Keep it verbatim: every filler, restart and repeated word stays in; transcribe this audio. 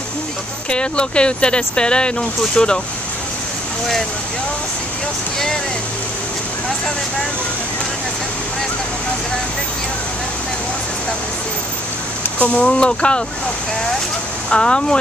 ¿Qué es lo que usted espera en un futuro? Bueno, yo, si Dios quiere, más adelante me pueden hacer un préstamo más grande, quiero poner un negocio establecido. Como un local. Un local. Ah, muy